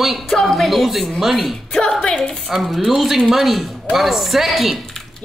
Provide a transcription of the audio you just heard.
12 minutes. Losing money. 12 minutes. I'm losing money by the second.